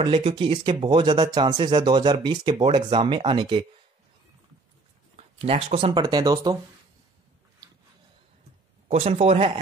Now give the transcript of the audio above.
पढ़ ले, क्योंकि इसके बहुत ज्यादा चांसेस है 2020 के बोर्ड एग्जाम में आने के। नेक्स्ट क्वेश्चन पढ़ते हैं दोस्तों। क्वेश्चन 4 है,